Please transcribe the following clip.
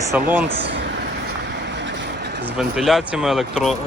Салон з вентиляціями,